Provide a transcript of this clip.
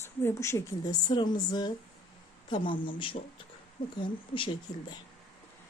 Ve bu şekilde sıramızı tamamlamış olduk. Bakın bu şekilde.